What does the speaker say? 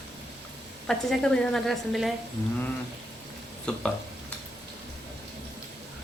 പച്ചച്ചക്ക തിന്നാൻ നല്ല രസമുണ്ടല്ലേ? സൂപ്പർ.